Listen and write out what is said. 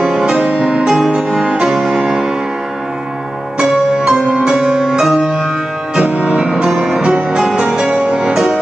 (no speech)